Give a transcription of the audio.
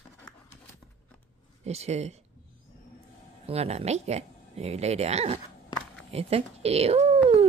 This is, I'm gonna make it maybe later on. It's so cute.